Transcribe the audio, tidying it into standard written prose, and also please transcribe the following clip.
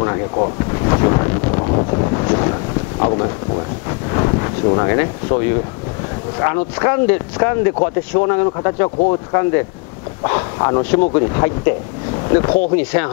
投げ、こう四方投げ、四方投げ、あ、ごめんごめん、四方投げね。そういう掴んでこうやって四方投げの形はこう掴んで、種目に入って、でこういうふうに線。